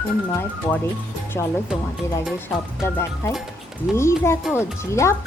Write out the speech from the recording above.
নয়, পরে। চলো তোমাদের আগে সবটা দেখাই। এই দেখো জিরাফ।